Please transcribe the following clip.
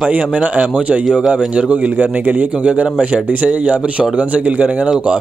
भाई हमें ना एमओ चाहिए होगा एवेंजर को किल करने के लिए, क्योंकि अगर हम मैशेटी से या फिर शॉटगन से किल करेंगे ना तो काफ़ी।